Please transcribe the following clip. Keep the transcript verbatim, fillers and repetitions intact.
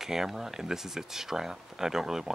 Camera, and this is its strap. I don't really want